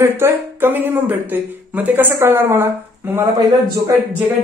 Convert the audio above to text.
भेटतोय का मिनिमम भेटतोय? मग ते कसं कळणार मला? मग मला पहिलं जे काही.